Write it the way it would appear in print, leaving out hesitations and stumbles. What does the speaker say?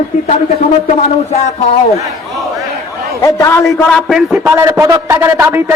মুক্তির দাবিতে সমস্ত মানুষ এক হও। এই দালালি করা প্রিন্সিপালের পদত্যাগের দাবিতে।